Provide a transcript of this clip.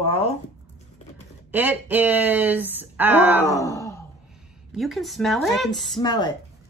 It is, you can smell it? I can smell it.